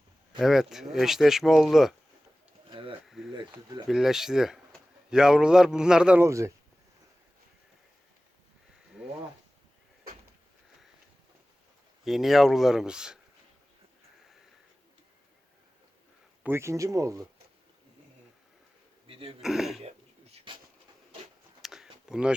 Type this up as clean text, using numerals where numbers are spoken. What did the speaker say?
Evet, eşleşme oldu. Evet, birleştirdiler. Birleşti. Yavrular bunlardan olacak. Oh. Yeni yavrularımız. Bu ikinci mi oldu? Bir de bir şey yapmış. Üç. Bunlar.